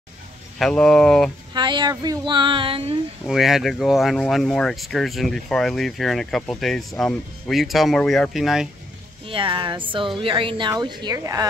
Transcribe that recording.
Hello. Hi everyone. We had to go on one more excursion before I leave here in a couple days. Will you tell them where we are, Pinay? Yeah, so we are now here.